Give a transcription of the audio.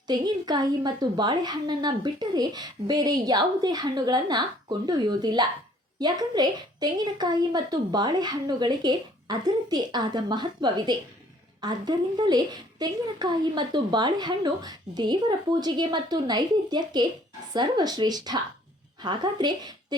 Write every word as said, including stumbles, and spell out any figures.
ತೆಂಗಿನಕಾಯಿ ಮತ್ತು ಬಾಳೆಹಣ್ಣನ್ನು ಬಿಟ್ಟರೆ ಬೇರೆ ಯಾವುದೇ ಹಣ್ಣುಗಳನ್ನು ಕೊಂಡೊಯ್ಯೋದಿಲ್ಲ. ಯಾಕಂದರೆ ತೆಂಗಿನಕಾಯಿ ಮತ್ತು ಬಾಳೆಹಣ್ಣುಗಳಿಗೆ ಅದರದ್ದೇ ಆದ ಮಹತ್ವವಿದೆ. ಆದ್ದರಿಂದಲೇ ತೆಂಗಿನಕಾಯಿ ಮತ್ತು ಬಾಳೆಹಣ್ಣು ದೇವರ ಪೂಜೆಗೆ ಮತ್ತು ನೈವೇದ್ಯಕ್ಕೆ ಸರ್ವಶ್ರೇಷ್ಠ. ಹಾಗಾದರೆ.